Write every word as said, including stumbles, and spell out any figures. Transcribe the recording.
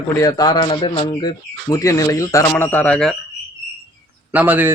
கூடிய தாரானது நன்கு முற்றிய நிலையில் தரமான தாராக நமது.